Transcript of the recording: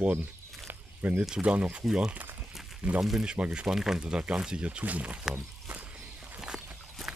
Worden. Wenn nicht sogar noch früher. Und dann bin ich mal gespannt, wann sie das Ganze hier zugemacht haben.